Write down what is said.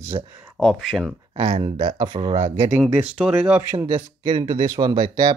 option, and after getting this storage option, just get into this one by